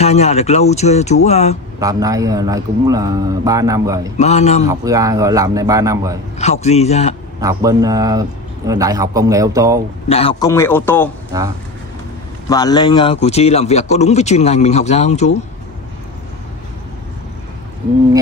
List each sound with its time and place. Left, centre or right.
0.0 s a man's voice: left
1.8 s a man's voice: centre
4.2 s a man's voice: left
4.6 s a man's voice: centre
6.3 s a man's voice: left
7.3 s a man's voice: centre
10.0 s a man's voice: centre
11.3 s a man's voice: centre
12.4 s a man's voice: centre